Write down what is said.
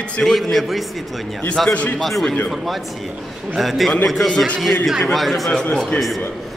Рівне висвітлення І скажіть засобів масової людям, інформації тих а не казачки, подій, які які ви відбуваються в привезли з області. Києва.